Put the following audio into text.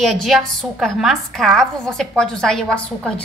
De açúcar mascavo, você pode usar aí o açúcar de